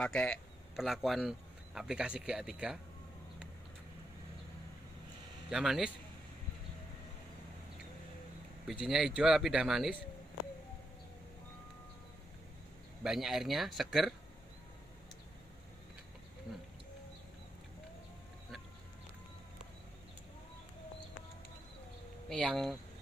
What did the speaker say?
Pakai perlakuan aplikasi GA3. Ya manis. Bijinya hijau tapi udah manis. Banyak airnya, seger. Nah. Ini yang